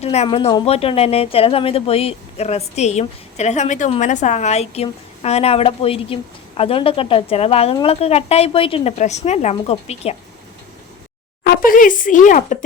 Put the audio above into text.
നമ്മൾ നോമ്പ് പറ്റുകൊണ്ട് തന്നെ ചില സമയത്ത് പോയി റെസ്റ്റ് ചെയ്യും, ചില സമയത്ത് ഉമ്മനെ സഹായിക്കും, അങ്ങനെ അവിടെ പോയിരിക്കും. അതുകൊണ്ടൊക്കെ കേട്ടോ ചില ഭാഗങ്ങളൊക്കെ കട്ടായി പോയിട്ടുണ്ട്. പ്രശ്നമില്ല, നമുക്ക് ഒപ്പിക്കാം. അപ്പോൾ ഗൈസ്, ഈ അപ്പത്തിന്.